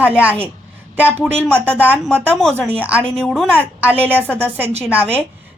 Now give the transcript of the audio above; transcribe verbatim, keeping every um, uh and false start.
झाल्या आहेत. त्यापुढील मतदान, मतमोजणी आणि निवडून आ- आलेल्या सदस्यांची नावे.